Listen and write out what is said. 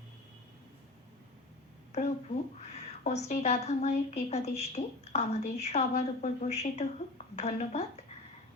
প্রভু ও শ্রী রাধা মায়ের কৃপা দৃষ্টি আমাদের সবার উপর বর্ষিত হোক। ধন্যবাদ।